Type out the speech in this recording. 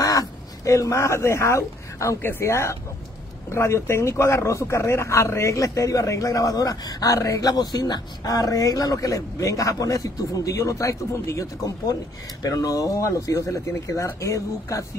El más dejado, aunque sea radiotécnico, agarró su carrera, arregla estéreo, arregla grabadora, arregla bocina, arregla lo que le venga japonés. Si tu fundillo lo traes, tu fundillo te compone. Pero no, a los hijos se les tiene que dar educación.